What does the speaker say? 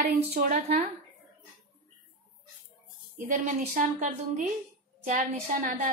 Inch चौड़ा था, इधर मैं निशान कर दूंगी, 4 निशान आधा।